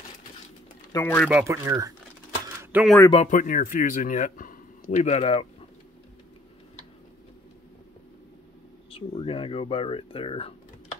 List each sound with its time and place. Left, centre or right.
0.9 s speech: centre
1.3 s speech: centre
2.6 s a sound: centre
3.1 s a man's voice: left
8.9 s speech: left